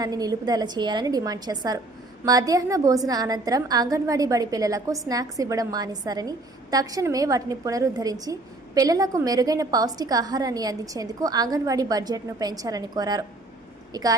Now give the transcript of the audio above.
నిలుపుదల చేయాలని డిమాండ్ చేశారు. మధ్యాహ్న భోజన అనంతరం అంగన్వాడీ బడి పిల్లలకు స్నాక్స్ ఇవ్వడం మానేశారని, తక్షణమే వాటిని పునరుద్ధరించి పిల్లలకు మెరుగైన పౌష్టికాహారాన్ని అందించేందుకు అంగన్వాడీ బడ్జెట్ను పెంచాలని కోరారు. ఈ